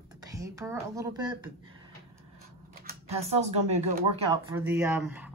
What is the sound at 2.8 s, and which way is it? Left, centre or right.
Speech, right.